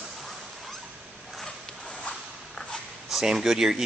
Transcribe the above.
Same Goodyear.